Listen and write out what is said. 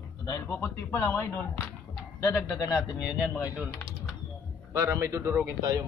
So, dahil kukunti pa lang mga idol, dadagdagan natin ngayon yan mga idol. Para may dudurugin tayo.